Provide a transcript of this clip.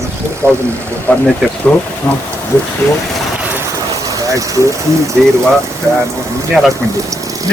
4000 furnitures, books, bags, బీరువా, fan అన్ని allotment చేసాం.